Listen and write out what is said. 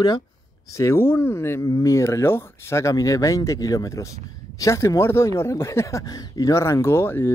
Según mi reloj, ya caminé 20 kilómetros. Ya estoy muerto y no arrancó.